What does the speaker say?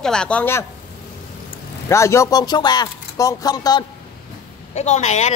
Cho bà con nha. Rồi vô con số 3, con không tên. Cái con này.